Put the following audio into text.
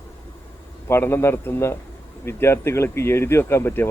പഠനം നടത്തുന്ന വിദ്യാർത്ഥികൾക്ക് എഴുതി വെക്കാൻ പറ്റിയ.